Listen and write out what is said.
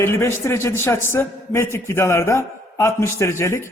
55 derece diş açısı, metrik vidalarda 60 derecelik.